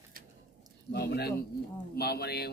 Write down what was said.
Mao man.